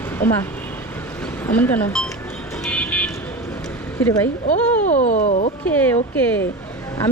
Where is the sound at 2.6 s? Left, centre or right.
Centre.